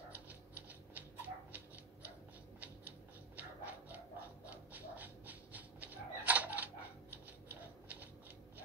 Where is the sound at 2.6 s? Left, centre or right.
Right.